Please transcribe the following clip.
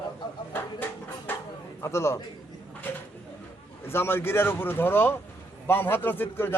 হাতে জামাই গিরার উপরে ধরো, বাম হাতটা চিৎ করে।